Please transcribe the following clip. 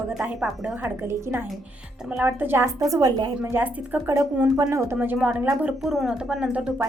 बघत आहे पापडं हडकले की नाही. तर मला वाटतं जास्तच वल्ले आहेत, म्हणजे आज तितकं कडक ऊन पण नव्हतं, म्हणजे मॉर्निंगला भरपूर ऊन होतं, पण नंतर दुपारी.